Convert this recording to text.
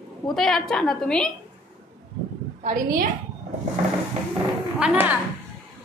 কোথায় যাচ্ছ না তুমি গাড়ি নিয়ে? আনা।